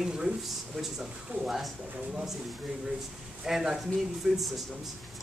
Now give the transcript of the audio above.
Roofs, which is a cool aspect. I love seeing these green roofs, and community food systems.